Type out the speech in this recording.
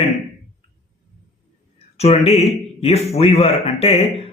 చూడండి, if we were అంటే.